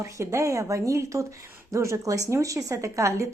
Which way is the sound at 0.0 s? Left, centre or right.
Right.